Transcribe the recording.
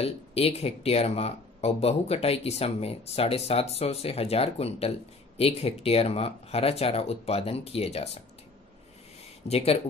1 hectare म अउ बहु कटाई किस्म में 750 से 1000 कुंटल 1 हेक्टेयर म हरा चारा उत्पादन किए जा सकथे, जेकर।